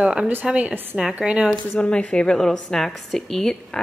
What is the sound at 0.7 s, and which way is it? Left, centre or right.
Speech, right.